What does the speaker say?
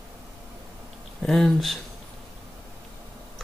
And.